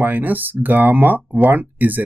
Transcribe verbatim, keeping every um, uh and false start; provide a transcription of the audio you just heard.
Minus gamma one Z.